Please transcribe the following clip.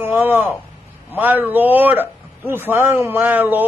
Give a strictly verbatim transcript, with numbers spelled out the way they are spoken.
My Lord, तूं सांग, my Lord.